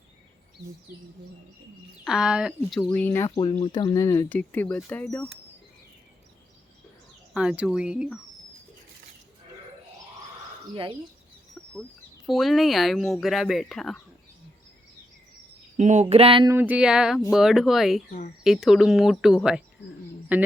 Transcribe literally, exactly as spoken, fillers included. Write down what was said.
આ જુઈના ફૂલ હું તમને નજીકથી બતાવી દઉં. આ જુઈ. ફૂલ નહીં આવ્યું, મોગરા બેઠા. મોગરાનું જે આ બડ હોય એ થોડું મોટું હોય અને.